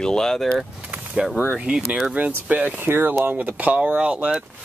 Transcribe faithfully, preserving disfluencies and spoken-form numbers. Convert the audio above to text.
Leather. Got rear heat and air vents back here along with the power outlet.